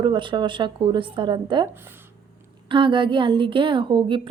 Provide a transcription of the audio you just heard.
ವರ್ಷ ವರ್ಷ ಕೂರಿಸ್ತಾರಂತೆ. ಹಾಗಾಗಿ ಅಲ್ಲಿಗೆ ಹೋಗಿ.